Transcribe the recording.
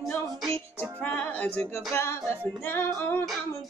No need to cry. I took a vow that from now on I'ma